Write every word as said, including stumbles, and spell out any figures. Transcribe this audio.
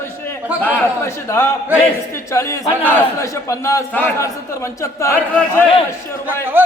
सतराशे दहा, वीस, तीस, चाळीस, सतराशे पन्नास, साठ, सत्तर, पंच्याहत्तर, अठराशे. अठराशे रुपये.